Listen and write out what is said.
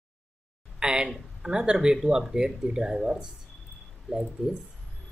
And another way to update the drivers like this.